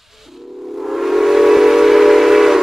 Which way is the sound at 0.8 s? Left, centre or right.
Centre.